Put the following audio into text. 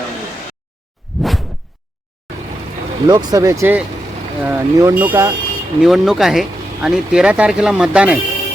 लोकसभेचे निवडणूक आहे आणि 13 तारखेला मतदान आहे.